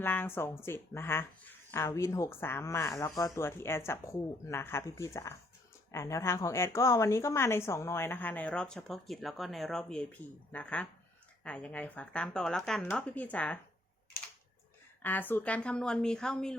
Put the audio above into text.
ล่าง 27 นะคะ วิน 63 มา แล้วก็ตัวที่แอดจับคู่นะคะพี่ๆจ๋า แนวทางของแอดก็วันนี้ก็มาใน 2 นอยนะคะ ในรอบเฉพาะกิจแล้วก็ในรอบ VIP นะคะ ยังไงฝากตามต่อแล้วกันเนาะพี่ๆจ๋า สูตรการคำนวณมีเข้ามี